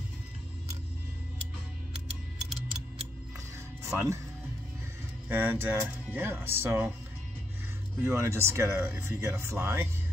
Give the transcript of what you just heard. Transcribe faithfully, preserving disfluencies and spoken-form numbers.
Fun. And uh, yeah, so you want to just get a, if you get a fly,